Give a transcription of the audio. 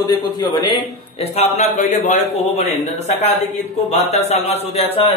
सोधेको थियो भने स्थापना कहिले भएको हो भने शकाधिकृतको 72 सालमा सोधेको छ।